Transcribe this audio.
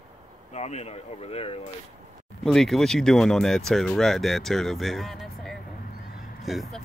No, I mean like over there, like. Malika, what you doing on that turtle? Ride that turtle, baby. Riding a turtle. It's the